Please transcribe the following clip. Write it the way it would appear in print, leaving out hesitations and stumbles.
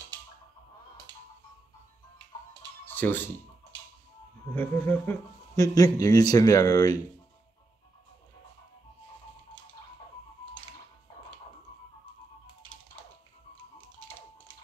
休息，赢1000两而已。